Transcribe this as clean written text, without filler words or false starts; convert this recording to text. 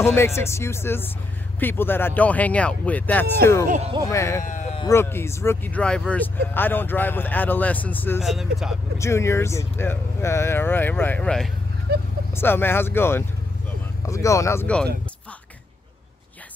Who makes excuses? People that I don't hang out with. That's who. Man, rookies, rookie drivers. I don't drive with adolescences. Let me talk. Juniors. Yeah, right. What's up, man? How's it going? How's it going? How's it going? Fuck. Yes.